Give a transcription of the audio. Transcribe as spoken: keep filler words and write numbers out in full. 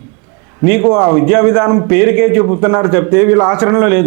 నీకు ఆ విద్యా విధానం పేరుకే చెబుతున్నారు చెప్తే వీళ్ళ ఆచరణలో లేదు.